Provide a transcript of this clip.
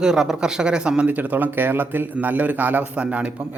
Rubber കർഷകരെ സംബന്ധിച്ചിടത്തോളം കേരളത്തിൽ നല്ലൊരു കാലാവസ്ഥ തന്നെയാണിപ്പം.